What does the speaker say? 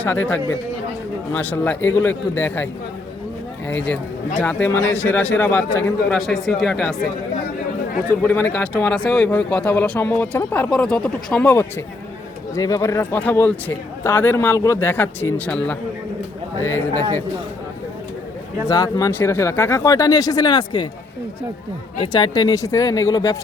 সাথে থাকবেন। মাশাল্লাহ, এগুলো একটু দেখাই। এই যে যাতে মানে সেরা সেরা বাচ্চা কিন্তু রাজশাহী সিটি হাটে আছে। প্রচুর পরিমাণে কাস্টমার আছে, ওইভাবে কথা বলা সম্ভব হচ্ছে না, তারপরে যতটুকু সম্ভব হচ্ছে যে ব্যাপারীরা কথা বলছে তাদের মালগুলো দেখাচ্ছি ইনশাল্লাহ। এই যে দেখেন, জাত মান সেরা সেরা। কাকা কয়টা নিয়ে এসেছিলেন আজকে? এই চারটে নিয়ে এসেছিলেন। এগুলো ব্যবসা।